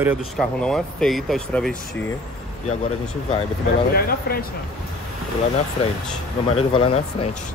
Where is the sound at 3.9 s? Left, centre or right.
Left.